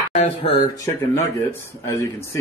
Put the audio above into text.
Has her chicken nuggets, as you can see.